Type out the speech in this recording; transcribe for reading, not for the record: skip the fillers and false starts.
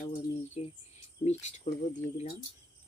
আমি এই যে মিক্সড করব, দিয়ে দিলাম।